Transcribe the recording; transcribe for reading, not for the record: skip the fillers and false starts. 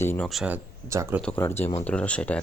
নকশা জাগ্রত করার যে মন্ত্রটা সেটা।